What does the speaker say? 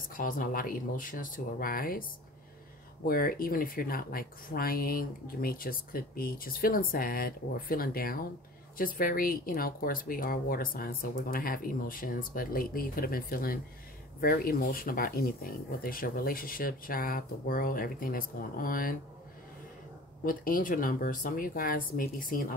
Causing a lot of emotions to arise, where even if you're not like crying, you may just could be just feeling sad or feeling down. Just very, you know, of course we are water signs, so we're going to have emotions. But lately you could have been feeling very emotional about anything, whether it's your relationship, job, the world, everything that's going on. With angel numbers, some of you guys may be seeing a